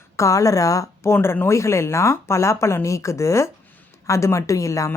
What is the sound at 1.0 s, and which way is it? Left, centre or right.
Speech, left.